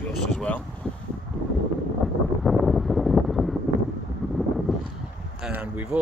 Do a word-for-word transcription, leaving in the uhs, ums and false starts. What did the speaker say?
Us as well. And we've